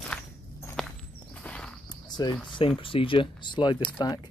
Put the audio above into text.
So same procedure, slide this back.